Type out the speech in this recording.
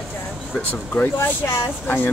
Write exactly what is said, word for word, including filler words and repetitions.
Bits of grapes hanging.